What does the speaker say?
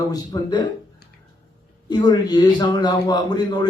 하고 싶은데 이걸 예상을 하고 아무리 노력.